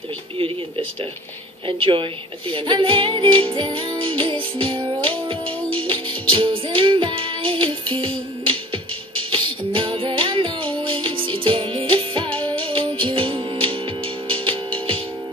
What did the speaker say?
There's beauty in Vista and joy at the end of I'm it. headed down this narrow road, chosen by a few. And all that I know is you told me to follow you.